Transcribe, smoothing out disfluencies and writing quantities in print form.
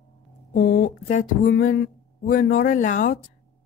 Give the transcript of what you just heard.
Or that women were not allowed.